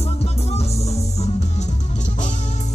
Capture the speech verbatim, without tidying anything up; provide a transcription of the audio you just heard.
Santa Cruz.